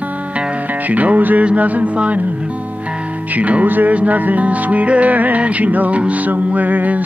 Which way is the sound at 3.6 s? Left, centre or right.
Right.